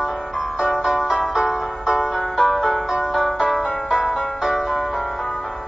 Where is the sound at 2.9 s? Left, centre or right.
Centre.